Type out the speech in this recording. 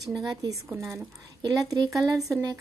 చిన్నగా తీసుకున్నాను. ఇలా 3 కలర్స్ ఉన్నాయి.